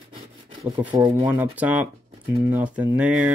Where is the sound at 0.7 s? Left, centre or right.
Centre.